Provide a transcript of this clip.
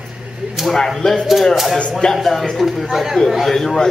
When I left there, I just got down as quickly as I could. Yeah, you're right.